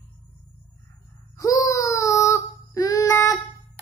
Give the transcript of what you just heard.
Hu nak.